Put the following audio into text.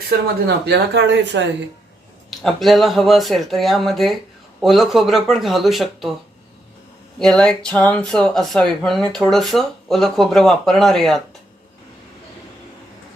मिक्सरमधून आपल्याला काढायचं आहे. आपल्याला हवं असेल तर यामध्ये ओलं खोबरं पण घालू शकतो. याला एक छान चव असावी म्हणून मी थोडंसं ओलं खोबरं वापरणार आहे यात.